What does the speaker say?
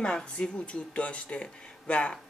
مغزی وجود داشته و.